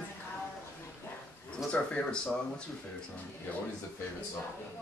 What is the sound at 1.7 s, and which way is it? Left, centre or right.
Speech, centre.